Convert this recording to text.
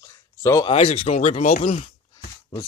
So Isaac's going to rip them open. Let's